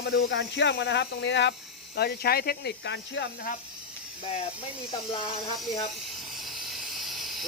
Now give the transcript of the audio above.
มาดูการเชื่อมกันนะครับ ตรงนี้นะครับ เราจะใช้เทคนิคการเชื่อมนะครับ แบบไม่มีตำรานะครับนี่ครับ